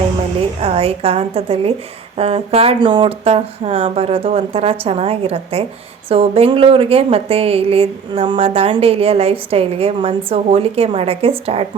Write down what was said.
ಟೈಮಲ್ಲಿ ಏಕಾಂತದಲ್ಲಿ ಕಾಡು ನೋಡ್ತಾ ಬರೋದು ಒಂಥರ ಚೆನ್ನಾಗಿರುತ್ತೆ. ಸೊ ಬೆಂಗಳೂರಿಗೆ ಮತ್ತು ಇಲ್ಲಿ ನಮ್ಮ ದಾಂಡೇಲಿಯ ಲೈಫ್ ಸ್ಟೈಲ್ಗೆ ಮನಸ್ಸು ಹೋಲಿಕೆ ಮಾಡೋಕ್ಕೆ ಸ್ಟಾರ್ಟ್.